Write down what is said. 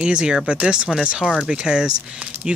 Easier, but this one is hard because you